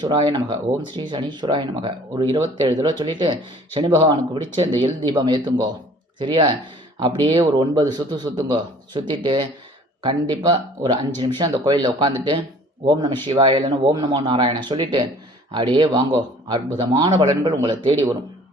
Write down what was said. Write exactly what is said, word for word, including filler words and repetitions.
சனீஸ்வராய நமக, ஓம் ஸ்ரீ சனீஸ்வராய நமக ஒரு இருபத்தேழு தடவை சொல்லிட்டு சனி பகவானுக்கு பிடிச்ச இந்த எள் தீபம் ஏற்றுங்கோ. சரியா? அப்படியே ஒரு ஒன்பது சுற்று சுற்றுங்கோ. சுற்றிட்டு கண்டிப்பாக ஒரு அஞ்சு நிமிஷம் அந்த கோயிலில் உட்காந்துட்டு ஓம் நம சிவாய இல்லைன்னா ஓம் நமோ நாராயண சொல்லிட்டு அப்படியே வாங்கோ. அற்புதமான பலன்கள் உங்களை தேடி வரும்.